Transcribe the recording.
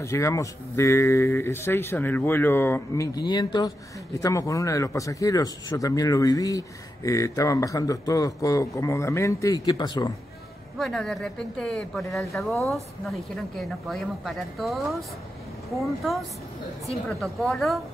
Llegamos de Ezeiza en el vuelo 1500, estamos con una de los pasajeros, yo también lo viví, estaban bajando todos cómodamente, ¿y qué pasó? Bueno, de repente por el altavoz nos dijeron que nos podíamos parar todos juntos, sin protocolo.